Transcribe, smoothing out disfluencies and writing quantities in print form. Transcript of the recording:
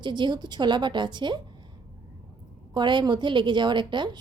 যেহেতু ছোলা বাটা আছে, কড়াইয়ের মধ্যে লেগে যাওয়ার একটা